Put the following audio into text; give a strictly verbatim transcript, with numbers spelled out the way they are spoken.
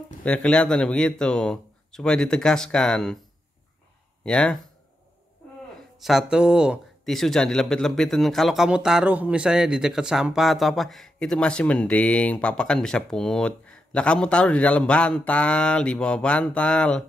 Biar kelihatan ya begitu, supaya ditegaskan. Ya. Satu, tisu jangan dilempit-lempitin. Kalau kamu taruh misalnya di dekat sampah atau apa, itu masih mending. Papa kan bisa pungut. Lah kamu taruh di dalam bantal, di bawah bantal.